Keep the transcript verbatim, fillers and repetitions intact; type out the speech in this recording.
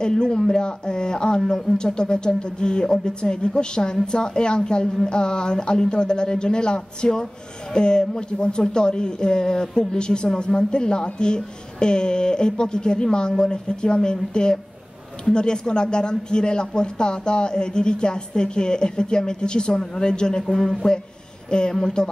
E l'Umbria eh, hanno un certo per cento di obiezioni di coscienza e anche all'interno della regione Lazio eh, molti consultori eh, pubblici sono smantellati e, e i pochi che rimangono effettivamente non riescono a garantire la portata eh, di richieste che effettivamente ci sono in una regione comunque eh, molto vasta.